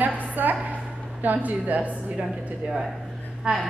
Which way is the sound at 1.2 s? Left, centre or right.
Right.